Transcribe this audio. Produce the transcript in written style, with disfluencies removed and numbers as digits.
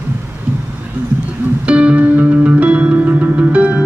(no speech)